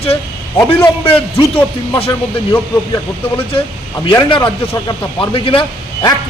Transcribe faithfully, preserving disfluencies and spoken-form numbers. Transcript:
অবিলম্বে দ্রুত তিন মাসের মধ্যে নিয়োগ প্রক্রিয়া করতে বলেছে। আমি জানি না রাজ্য সরকার তা পারবে কিনা। এক।